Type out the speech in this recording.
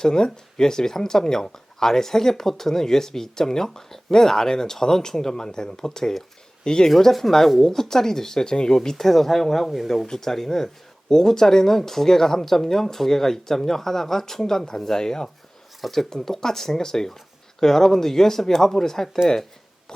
USB 3.0, 아래 3개 포트는 USB 2.0, 맨 아래는 전원 충전만 되는 포트예요. 이게 요 제품 말고 5구짜리도 있어요. 지금 요 밑에서 사용을 하고 있는데 5구짜리는 두 개가 3.0, 두 개가 2.0, 하나가 충전 단자예요. 어쨌든 똑같이 생겼어요, 이거랑. 여러분들 USB 허브를 살 때